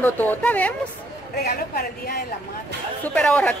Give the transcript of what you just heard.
Tota, vemos. Regalo para el Día de la Madre. Súper ahorrativo.